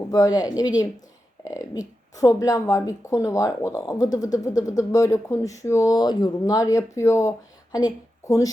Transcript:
Böyle ne bileyim bir problem var, bir konu var. O da vıdı vıdı vıdı vıdı böyle konuşuyor, yorumlar yapıyor. Hani konuş.